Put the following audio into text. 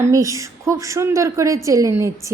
আমি খুব সুন্দর করে চেলে নিচ্ছি।